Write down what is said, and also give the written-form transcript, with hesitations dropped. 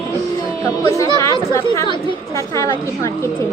ขอบคุณนะคะสำหรับคำทักทายว่าคิดฮอดคิดถึง